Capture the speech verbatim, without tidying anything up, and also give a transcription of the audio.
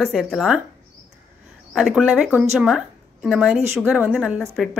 சேர்த்தலாம். அதுக்குள்ளவே கொஞ்சமாக இந்த மாதிரி சுகரை வந்து நல்லா ஸ்ப்ரெட்.